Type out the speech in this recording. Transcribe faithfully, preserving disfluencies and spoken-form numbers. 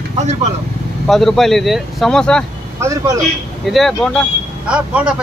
పది రూపాయలు. పది రూపాయలు ఇది. సమోసా పది రూపాయలు. ఇదే బోండా? బోండా.